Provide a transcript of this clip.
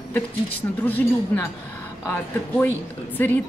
Тактично, дружелюбно. Такой царит.